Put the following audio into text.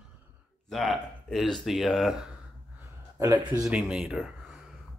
That is the electricity meter.